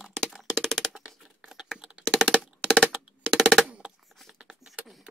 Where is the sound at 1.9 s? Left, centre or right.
Centre.